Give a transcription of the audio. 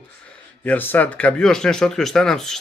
Jer sad, kad bi još nešto otkrio, šta nam.